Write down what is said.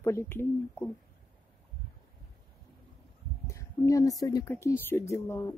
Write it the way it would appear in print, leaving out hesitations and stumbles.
Поликлинику. У меня на сегодня какие еще дела?